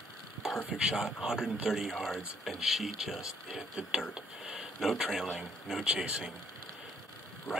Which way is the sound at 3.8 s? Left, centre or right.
Centre.